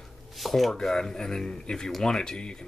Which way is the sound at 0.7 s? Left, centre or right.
Centre.